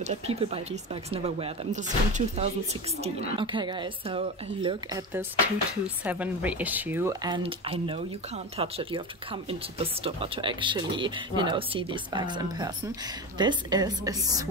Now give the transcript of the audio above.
That people buy these bags never wear them. This is from 2016. Okay guys, so look at this 227 reissue, and I know you can't touch it. You have to come into the store to actually, you know, see these bags in person. This is a